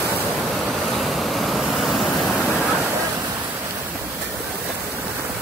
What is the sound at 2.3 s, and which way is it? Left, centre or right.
Waterfall, right.